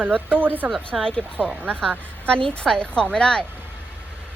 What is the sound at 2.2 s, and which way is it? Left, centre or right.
A woman's voice, left.